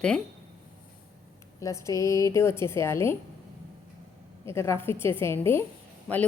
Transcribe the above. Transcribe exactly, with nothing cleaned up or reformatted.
ఇలా స్ట్రైట్గా వచ్చేసేయాలి. ఇక్కడ రఫ్ ఇచ్చేసేయండి. మళ్ళీ.